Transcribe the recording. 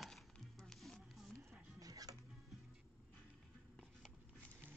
For home freshness.